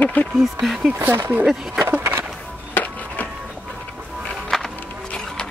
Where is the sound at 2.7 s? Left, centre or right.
Left.